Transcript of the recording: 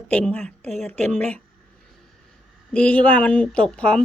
เต็มค่ะ แต่อย่าเต็มเลย ดีที่ว่ามันตกพร้อม